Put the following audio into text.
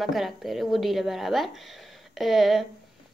Karakteri Woody ile beraber.